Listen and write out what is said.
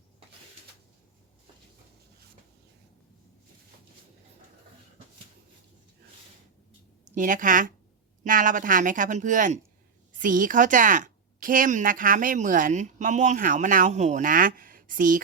นี่นะคะ น่ารับประทานไหมคะเพื่อนๆ สีเขาจะเข้มนะคะ ไม่เหมือนมะม่วงหาวมะนาวโหนะ สี